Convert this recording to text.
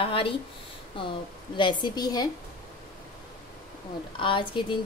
फलाहारी recipe है। और आज के दिन।